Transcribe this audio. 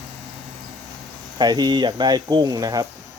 ใครที่อยากได้กุ้งนะครับ